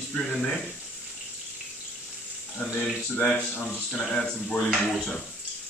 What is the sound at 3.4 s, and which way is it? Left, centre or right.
Speech, left.